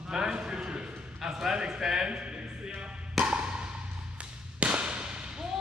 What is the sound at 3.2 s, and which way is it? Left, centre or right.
Music, centre.